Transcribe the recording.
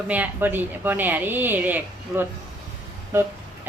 แม่บ่ดีบ่แน่ดิเลขรถ